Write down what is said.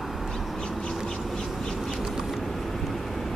(no speech)